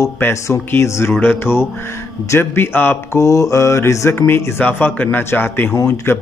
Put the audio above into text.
पैसों की ज़रूरत हो, जब भी आपको रिज़्क़ में इजाफ़ा करना चाहते हो, जब।